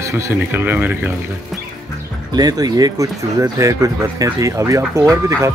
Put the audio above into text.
इसमें से निकल रहा है मेरे ख्याल से। लें तो ये कुछ चूज़े थे, कुछ बतखें थी। अभी आपको और भी दिखा।